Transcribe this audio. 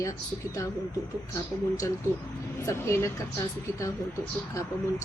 Sukhitā hontu dukkhā pamuñcantu. Sabbe nakkhattā sukhitā hontu dukkhā pamuñcantu.